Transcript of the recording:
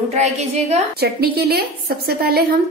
Try कीजिएगा। चटनी के लिए सबसे पहले हम